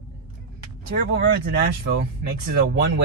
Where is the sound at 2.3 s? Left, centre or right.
Right.